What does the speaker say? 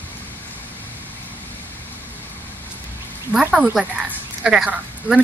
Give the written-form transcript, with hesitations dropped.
Why do I look like that? Okay, hold on. Let me